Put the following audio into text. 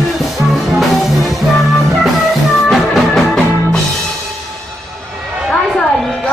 Nice one.